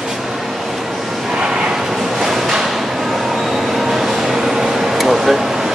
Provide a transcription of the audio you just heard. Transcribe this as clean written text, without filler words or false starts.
Okay.